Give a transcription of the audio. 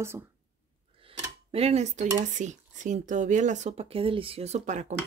Miren esto ya así, sin todavía la sopa, qué delicioso para acompañar.